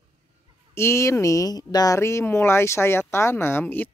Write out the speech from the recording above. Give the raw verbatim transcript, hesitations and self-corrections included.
Ini dari mulai saya tanam itu.